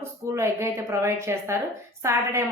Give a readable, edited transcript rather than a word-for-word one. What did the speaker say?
స్కూల్లో ఎగ్ అయితే ప్రొవైడ్ చేస్తారు. సాటర్డే.